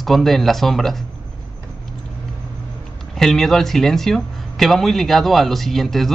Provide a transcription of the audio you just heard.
Esconde en las sombras. El miedo al silencio, que va muy ligado a los siguientes.